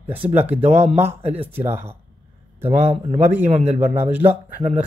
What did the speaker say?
بيحسب لك الدوام مع الاستراحة، تمام؟ انه ما بيقيمها من البرنامج، لا، إحنا.